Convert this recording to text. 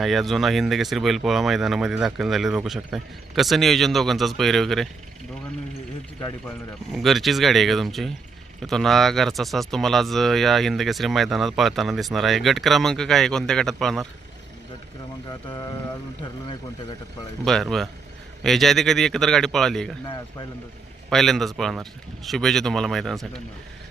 या जुना हिंदकेसरी बैलपोळा मैदानामध्ये दाखल झाले, बघू शकताय. कसं नियोजन दोघांचाच, पैरे वगैरे? दोघांनी हेच गाडी पळणार आहे आपण. घरचीच गाडी आहे का तुमची? मित्रांनो, हा घरचा साज तुम्हाला आज या हिंदकेसरी मैदानात पळताना दिसणार आहे. गट क्रमांक काय आहे? कोणत्या गटात पळणार? गट क्रमांक आता अजून ठरलं नाही कोणत्या गटात पळायचं. बरं बरं याच्या आधी कधी एकत्र गाडी पळाली आहे का? नाही, आज पहिल्यांदाच. पहिल्यांदाच पळणार. शुभेच्छा तुम्हाला मैदानासाठी. धन्यवाद.